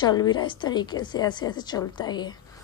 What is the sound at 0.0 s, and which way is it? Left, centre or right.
A woman's voice, centre.